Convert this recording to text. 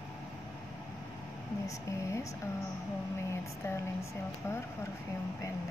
This is a homemade sterling silver perfume pendant.